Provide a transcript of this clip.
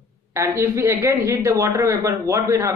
And if we again heat the water vapor, what will happen?